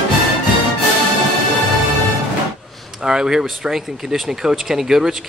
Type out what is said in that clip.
All right, we're here with strength and conditioning coach Kenny Goodrich.